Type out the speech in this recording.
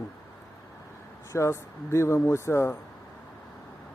Зараз дивимося.